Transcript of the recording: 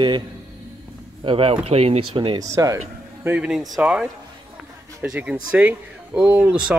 Of how clean this one is. So moving inside, as you can see, all the